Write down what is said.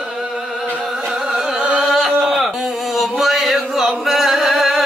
ગમે.